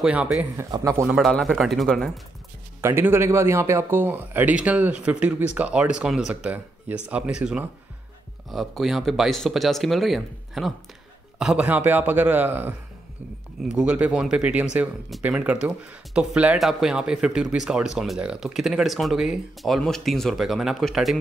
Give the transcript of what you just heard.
आपको यहाँ पे अपना फ़ोन नंबर डालना है, फिर कंटिन्यू करना है। कंटिन्यू करने के बाद यहाँ पे आपको एडिशनल 50 रुपीज़ का और डिस्काउंट मिल सकता है। यस, आपने सही सुना, आपको यहाँ पे 2250 की मिल रही है, है ना। अब यहाँ पे आप अगर गूगल पे, फ़ोन पे, पेटीएम से पेमेंट करते हो तो फ्लैट आपको यहाँ पे 50 रुपीज़ का और डिस्काउंट मिल जाएगा। तो कितने का डिस्काउंट हो गया ये? ऑलमोस्ट 300 रुपये का। मैंने आपको स्टार्टिंग